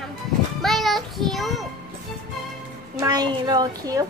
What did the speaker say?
ไมโลคิว ไมโลคิว